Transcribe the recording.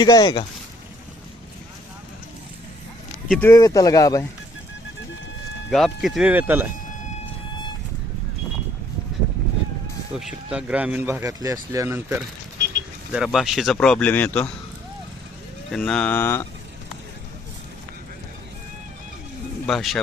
काय आहे का? कितवे वेताला गाब आहे? गाब कितवे वेताला आहे? तो शकता, ग्रामीण भागातले असल्यानंतर जरा भाषेचा प्रॉब्लेम येतो त्यांना भाषा.